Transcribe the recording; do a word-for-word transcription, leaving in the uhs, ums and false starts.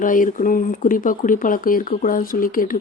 இருக்கணும். குறிப்பாக குடிப்பழக்கம் இருக்கக்கூடாதுன்னு சொல்லி கேட்டிருக்காங்க.